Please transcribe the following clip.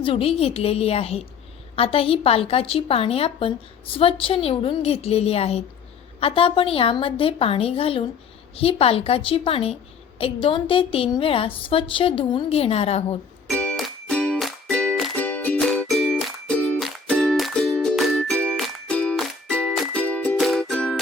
जुडी घेतलेली आहे. आता ही पालकाची पाने आपण स्वच्छ निवडून घेतलेली आहेत. आता आपण यामध्ये पाणी घालून ही पालकाची पाने एक 2 ते 3 वेळा स्वच्छ धुवून घेणार आहोत.